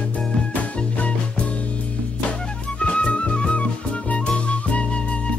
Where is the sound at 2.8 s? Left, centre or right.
Left.